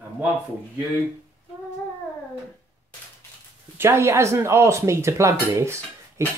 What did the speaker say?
And one for you. Jay hasn't asked me to plug this. It's